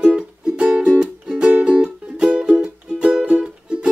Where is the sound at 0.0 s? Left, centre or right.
Right.